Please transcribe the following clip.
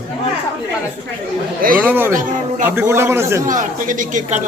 লোনা ভাবে আপনি কোনটা বানাচ্ছেন? কেক কাটা।